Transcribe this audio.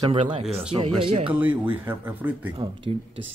Them relax. Yeah, so basically we have everything. Oh, do you, this.